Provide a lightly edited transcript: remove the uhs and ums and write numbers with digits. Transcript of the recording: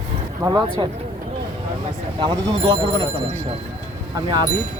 ভালো আছেন? আমাদের জন্য দোয়া করবেন আপনারা। আমি আবিদ।